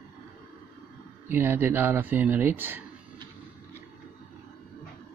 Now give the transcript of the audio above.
United Arab Emirates.